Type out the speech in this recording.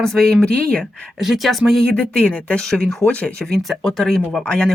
Своєї мрії, життя з моєї дитини, те, що він хоче, щоб він це отримував. А я не